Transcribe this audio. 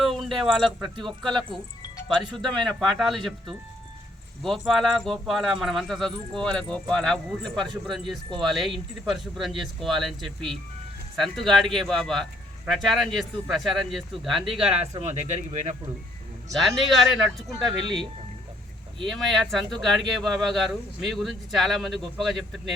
ఉండే వాళ్ళకు ప్రతి ఒక్కలకు పరిశుద్ధమైన పాఠాలు చెప్తూ, గోపాల గోపాల మనమంతా చదువుకోవాలి గోపాల, ఊరిని పరిశుభ్రం చేసుకోవాలి, ఇంటిని పరిశుభ్రం చేసుకోవాలి అని చెప్పి సంతు గాడిగే బాబా ప్రచారం చేస్తూ ప్రచారం చేస్తూ గాంధీ గారి ఆశ్రమం దగ్గరికి పోయినప్పుడు గాంధీ గారే నడుచుకుంటా వెళ్ళి, ఏమయ్యా సంతు గాడిగే బాబా గారు, మీ గురించి చాలామంది గొప్పగా చెప్తుంటే.